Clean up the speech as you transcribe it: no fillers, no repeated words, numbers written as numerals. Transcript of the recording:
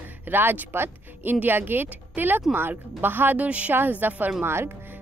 Rajpath, India Gate, Tilak Marg, Bahadur Shah Zafar Marg,